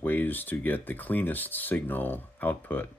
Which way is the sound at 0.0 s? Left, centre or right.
Left.